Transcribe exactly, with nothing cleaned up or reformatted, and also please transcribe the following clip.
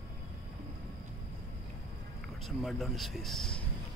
Got some mud on his face.